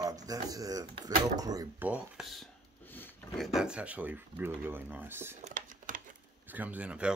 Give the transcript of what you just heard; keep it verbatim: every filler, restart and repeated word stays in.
Uh, that's a Velcro box. Yeah, that's actually really, really nice. This comes in a Velcro.